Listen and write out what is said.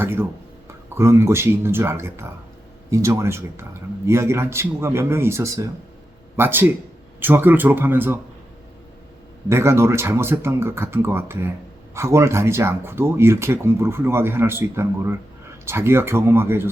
자기도 그런 것이 있는 줄 알겠다. 인정을 해주겠다라는 이야기를 한 친구가 몇 명이 있었어요. 마치 중학교를 졸업하면서 내가 너를 잘못했던 것 같은 것 같아. 학원을 다니지 않고도 이렇게 공부를 훌륭하게 해낼 수 있다는 것을 자기가 경험하게 해줘서.